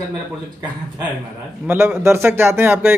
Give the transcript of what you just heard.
मेरा प्रोजेक्ट कहाँ आता है महाराज? मतलब दर्शक चाहते हैं आपका।